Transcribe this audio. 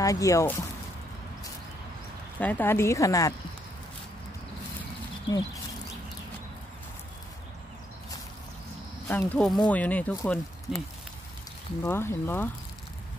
ตาเหี่ยว สายตาดีขนาด นี่ ตั้งโทโมอยู่นี่ทุกคน นี่ เห็นบ่ เห็นบ่